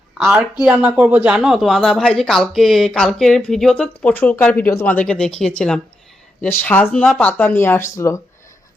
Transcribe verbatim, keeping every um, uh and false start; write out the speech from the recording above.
আর কি রান্না করব জানো? তোমাদের ভাই যে কালকে কালকের ভিডিওতে, পরশুকার ভিডিও তোমাদেরকে দেখিয়েছিলাম যে সাজনা পাতা নিয়ে আসলো।